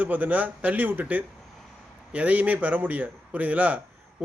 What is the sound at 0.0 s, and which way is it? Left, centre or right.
A man's voice, right.